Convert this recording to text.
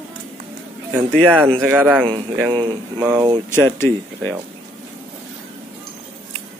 Gantian sekarang yang mau jadi reog.